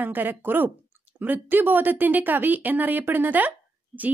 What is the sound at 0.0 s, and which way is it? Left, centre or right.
A woman's voice, right.